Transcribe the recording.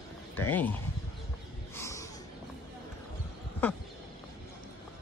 Dang.